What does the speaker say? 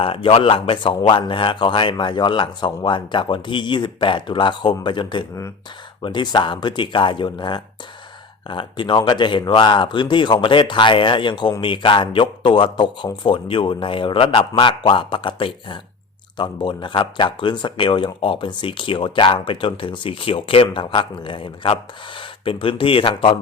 ย้อนหลังไป 2 วันนะฮะเขาให้มาย้อนหลัง 2 วันจากวันที่ 28 ตุลาคมไปจนถึงวันที่ 3 พฤศจิกายนนะฮะ พี่น้องก็จะเห็นว่าพื้นที่ของประเทศไทยนะยังคงมีการยกตัวตกของฝนอยู่ในระดับมากกว่าปกติฮะ ตอนบนนะครับ จากพื้นสเกลยังออกเป็นสีเขียวจางไปจนถึงสีเขียวเข้มทางภาคเหนือเห็นไหมครับ เป็นพื้นที่ทางตอน